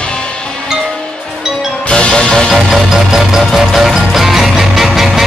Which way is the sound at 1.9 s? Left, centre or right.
Centre.